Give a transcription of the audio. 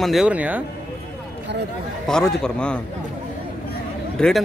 మన దేవురినియా? పార్వతీపురమా? రేట్?